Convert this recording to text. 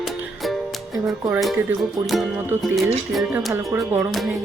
এবার কড়াইতে দেবো পরিমাণ মতো তেল। তেলটা ভালো করে গরম হয়ে।